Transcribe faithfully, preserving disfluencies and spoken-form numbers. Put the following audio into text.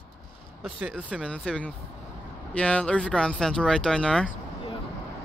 Let's see, let's zoom in and see if we can. Yeah, there's the Grand Central right down there. Yeah.